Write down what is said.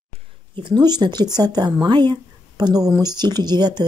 И в ночь на 30 мая по новому стилю 9